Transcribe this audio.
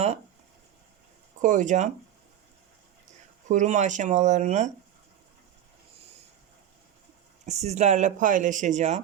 Koyacağım. Kuruma aşamalarını sizlerle paylaşacağım.